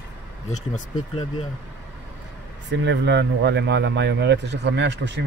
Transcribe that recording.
יש לי מספיק להגיע? שים לב לנורה למעלה, מה היא אומרת, יש לך 130.